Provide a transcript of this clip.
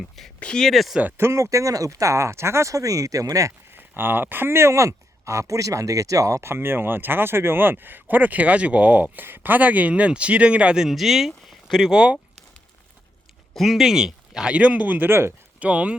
PLS 등록된 건 없다. 자가소병이기 때문에 판매용은 뿌리시면 안 되겠죠. 판매용은 자가소병은 그렇게 해가지고 바닥에 있는 지렁이라든지 그리고 군뱅이 이런 부분들을 좀.